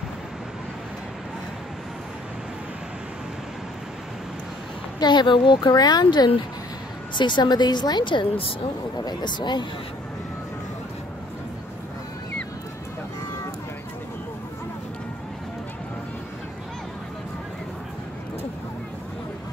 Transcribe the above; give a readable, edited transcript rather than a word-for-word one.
Go have a walk around and see some of these lanterns. Oh, we'll go back this way.